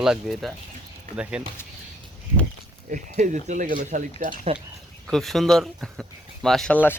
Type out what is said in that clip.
লাগবে এটা। দেখেন, এই যে চলে গেল শালিকটা, খুব সুন্দর মাশাআল্লাহ।